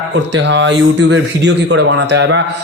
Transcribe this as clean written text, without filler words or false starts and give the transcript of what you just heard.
করতে হয়, ইউটিউবের ভিডিও কী করে বানাতে হয় বা